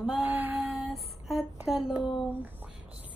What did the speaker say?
Mas at talong.